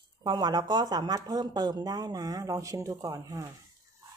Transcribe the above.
ความหวานเราก็สามารถเพิ่มเติมได้นะ ลองชิมดูก่อนค่ะ